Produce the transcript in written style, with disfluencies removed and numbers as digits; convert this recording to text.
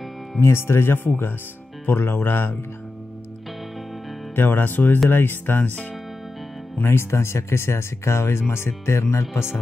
Mi estrella fugaz, por Laura Ávila. Te abrazo desde la distancia, una distancia que se hace cada vez más eterna al pasar.